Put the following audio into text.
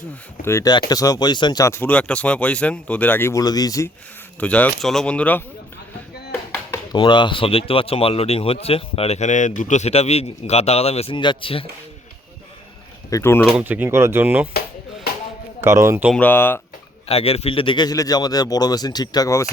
তো এটা একটা সময় পজিশন, চাঁদপুরও একটা সময় পজিশন, তোদের আগেই বলে দিয়েছি। তো যাই হোক চলো বন্ধুরা, তোমরা সব দেখতে পাচ্ছ মাল লোডিং হচ্ছে। আর এখানে দুটো সেট আপই গাদা গাদা মেশিন যাচ্ছে একটু অন্যরকম চেকিং করার জন্য, কারণ তোমরা আগের ফিল্ডে দেখেছিলে যে আমাদের বড় মেশিন ঠিকঠাকভাবে।